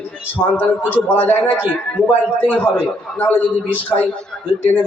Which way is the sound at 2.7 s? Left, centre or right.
Left.